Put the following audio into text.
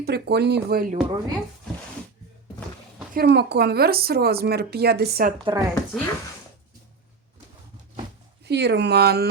Прикольні велюрові. Фірма Converse, розмір 53. Фірма.